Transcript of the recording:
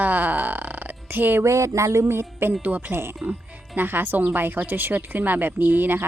เทเวศนฤมิตเป็นตัวแผลง นะคะ ทรงใบเขาจะเชิดขึ้นมาแบบนี้นะคะ